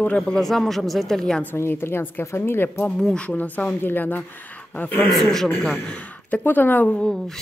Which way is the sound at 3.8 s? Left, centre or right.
Left.